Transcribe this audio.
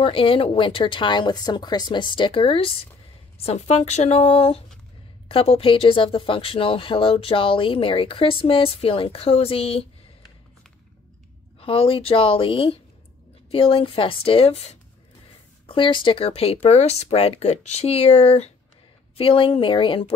We're in winter time with some Christmas stickers, some functional, couple pages of the functional, Hello Jolly, Merry Christmas, Feeling Cozy, Holly Jolly, Feeling Festive, clear sticker paper, Spread Good Cheer, Feeling Merry and